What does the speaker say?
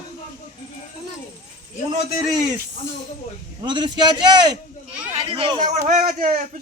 29। 29 কি আছে? 29 একবার হয়ে গেছে।